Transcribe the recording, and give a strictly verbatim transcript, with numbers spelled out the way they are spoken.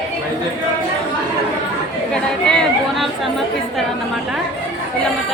ఇక్కడైతే బోనాలు సమర్పిస్తారన్నమాట. ఎల్లమ్మ.